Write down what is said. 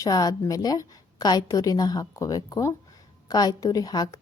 ಆದಮೇಲೆ ಕಾಯಿ ತುರಿನ ಹಾಕ್ಕೋಬೇಕು. ಕಾಯಿ ತುರಿ ಹಾಕಿ.